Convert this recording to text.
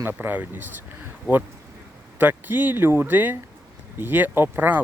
Праведність. От такі люди є оправдані.